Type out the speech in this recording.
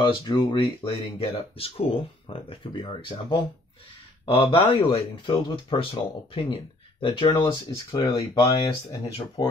Jewelry-laden getup is cool. Right? That could be our example. Value-laden, filled with personal opinion. That journalist is clearly biased and his report